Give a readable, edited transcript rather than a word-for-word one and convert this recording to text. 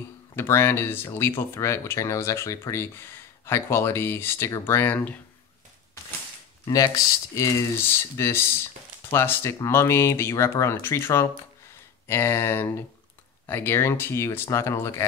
The brand is Lethal Threat, which I know is actually a pretty high quality sticker brand. Next is this plastic mummy that you wrap around a tree trunk, and I guarantee you it's not going to look